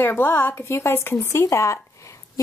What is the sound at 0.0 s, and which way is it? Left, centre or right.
A woman's voice, left.